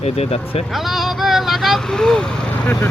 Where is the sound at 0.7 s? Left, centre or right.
Centre.